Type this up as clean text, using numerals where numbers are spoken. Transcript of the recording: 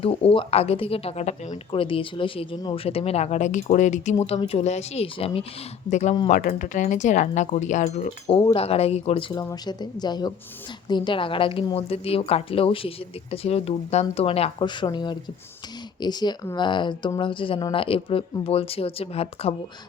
ও আগে থেকে টাকাটা পেমেন্ট করে দিয়েছিলো, সেই জন্য ওর সাথে আমি রাগারাগি করে রীতিমতো আমি চলে আসি। এসে আমি দেখলাম মাটন টাটন এনেছে, রান্না করি। আর ও রাগারাগি করেছিলো আমার সাথে। যাই হোক, দিনটা রাগারাগির মধ্যে দিয়েও কাটলেও শেষের দিকটা ছিল দুর্দান্ত, মানে আকর্ষণীয় আর কি। এসে তোমরা হচ্ছে জানো না, এরপরে বলছে হচ্ছে ভাত খাবো।